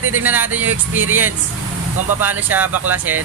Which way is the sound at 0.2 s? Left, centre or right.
Centre.